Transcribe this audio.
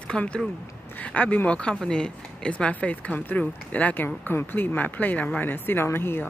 Come through. I'd be more confident as my faith come through that I can complete my plate I'm writing City on the Hill.